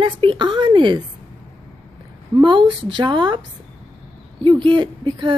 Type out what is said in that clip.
Let's be honest. Most jobs you get because